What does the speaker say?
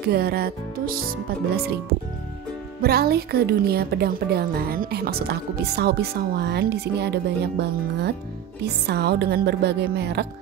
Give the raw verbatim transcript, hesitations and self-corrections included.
Tiga ratus empat belas ribu. Beralih ke dunia pedang-pedangan, eh maksud aku pisau-pisauan. Di sini ada banyak banget pisau dengan berbagai merek.